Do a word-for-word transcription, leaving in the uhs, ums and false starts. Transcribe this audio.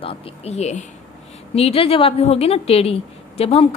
ये नीडल जब आपकी होगी ना टेढ़ी, जब हम।